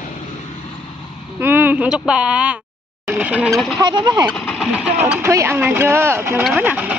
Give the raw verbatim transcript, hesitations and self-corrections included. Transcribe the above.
Hmm, untuk ba. Hai baba hai. Oi ang najo, na baba na.